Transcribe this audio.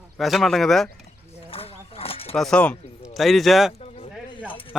பேச மாட்டேங்குது. ரசம் சைடிச்சா.